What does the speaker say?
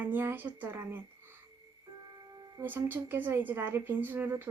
아니하셨더라면 외삼촌께서 이제 나를 빈손으로.